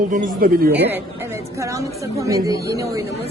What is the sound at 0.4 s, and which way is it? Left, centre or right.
Speech, right.